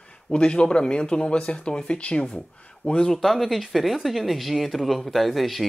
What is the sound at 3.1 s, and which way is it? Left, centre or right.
Speech, centre.